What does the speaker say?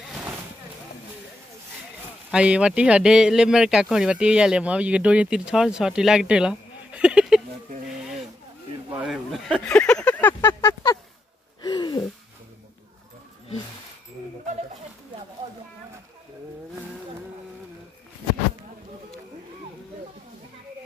အအံၤ ပှၤတ့ထီၣ်ဒဲလၢအမဲရကၤကီၢ်န့ၣ် ပှၤတ့ယဲလဲၣ်မး ယကဒိးန့ၢ်သုတဆီတဆီတုၤလၢအကတၢၢ်လီၤ.